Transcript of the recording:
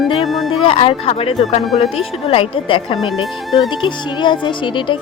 মন্দিরে মন্দিরে আর খাবারের দোকানগুলোতেই শুধু লাইটের দেখা মেলে। তো ওদিকে সিঁড়ি আছে, সিঁড়িটা।